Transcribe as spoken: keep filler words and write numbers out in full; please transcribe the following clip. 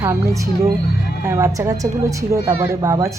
সামনে ছিল, বাচ্চা কাচ্চাগুলো ছিল, তারপরে বাবা।